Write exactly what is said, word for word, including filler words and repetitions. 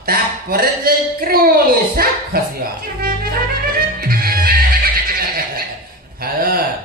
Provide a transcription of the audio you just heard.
ତାପରେ ଯାଇକରି ମୋ ନିଶା ଖସିବ। ଫାଦର।